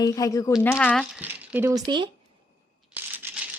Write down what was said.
ใครคือคุณนะคะ ไปดูซิ